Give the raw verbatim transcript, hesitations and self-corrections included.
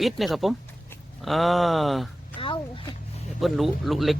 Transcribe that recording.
อิดนี่ครับผม อ่า เอา เปิ้นรู้รู้เล็ก